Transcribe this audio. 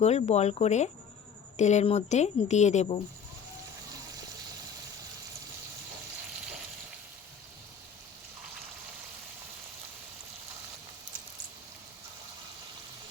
গোল বল করে তেলের মধ্যে দিয়ে দেব।